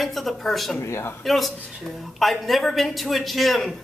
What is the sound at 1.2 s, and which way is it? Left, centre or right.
A woman's voice, centre.